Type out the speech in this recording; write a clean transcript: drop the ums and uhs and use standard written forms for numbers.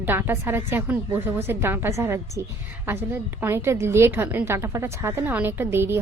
ডাঁটা ছাড়াচ্ছি, এখন বসে বসে ডাঁটা ছাড়াচ্ছি। আসলে অনেকটা লেট হয়, মানে ডাঁটা ফাটা ছাড়াতে না অনেকটা দেরি।